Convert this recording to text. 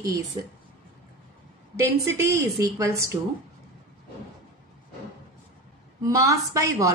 Is density is equals to mass by volume.